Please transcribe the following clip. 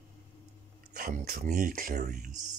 Come to me, Clarice.